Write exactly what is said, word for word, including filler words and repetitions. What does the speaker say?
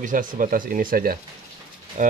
Bisa sebatas ini saja.